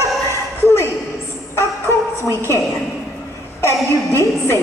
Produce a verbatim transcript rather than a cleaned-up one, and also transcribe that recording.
Please, of course we can. And you did sing.